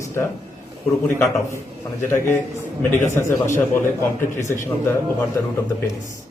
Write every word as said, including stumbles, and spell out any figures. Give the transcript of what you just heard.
পুরোপুরি cut off, মানে যেটাকে মেডিকেল সায়েন্সের ভাষায় বলে complete resection of the over the root of the penis.